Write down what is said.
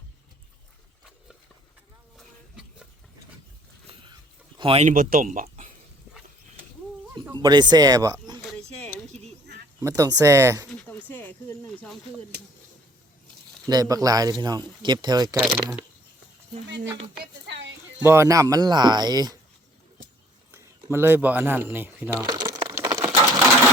หอยนี่บ่ต้มบ่ บ่ได้แช่บ่ มันบ่ได้แช่ มันขี้ดิน มันต้องแช่ มันต้องแช่คืนหนึ่งสองคืน ได้บักหลายเลยพี่น้อง เก็บแถวใกล้ๆนะ บ่ น้ำมันหลาย มันเลยบ่อันนั้นนี่พี่น้อง